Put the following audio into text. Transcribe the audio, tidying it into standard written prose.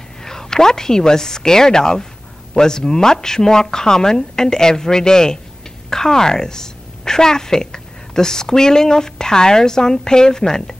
What he was scared of was much more common and everyday. Cars, traffic, the squealing of tires on pavement.